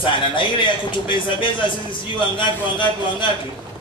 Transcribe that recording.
Sana na ile ya kutubeza beza sisi sijui wangapi wangapi wangapi.